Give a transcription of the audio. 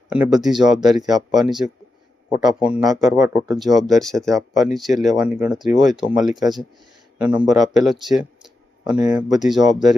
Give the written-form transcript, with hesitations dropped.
અને બધી જવાબદારીથી આપવાની છે. ખોટા ફોન ના કરવા, ટોટલ જવાબદારી સાથે આપવાની છે. લેવાની ગણતરી હોય તો માલિકા છે નંબર આપેલો જ છે અને બધી જવાબદારી.